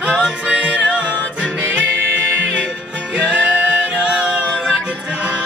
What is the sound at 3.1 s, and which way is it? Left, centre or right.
Music, right.